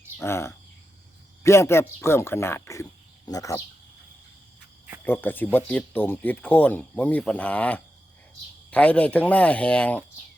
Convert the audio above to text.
เพียงแต่เพิ่มขนาดขึ้นนะครับ รถกสิบ่ติดตมติดโคลนบ่มีปัญหา ไถได้ทั้งหน้าแห้ง